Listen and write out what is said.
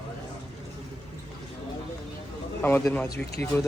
আমাদের মাছ বিক্রি করে।